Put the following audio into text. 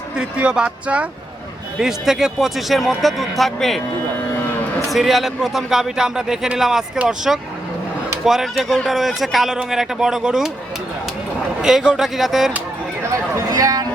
তৃতীয় বাচ্চা, 20 থেকে 25-এর মধ্যে দুধ থাকবে। সিরিয়ালের প্রথম গাবিটা আমরা দেখে নিলাম আজকে দর্শক। পরের যে গরুটা রয়েছে কালো রঙের একটা বড় গরু, এই গরুটা কি জাতের? ফ্রিজিয়ান।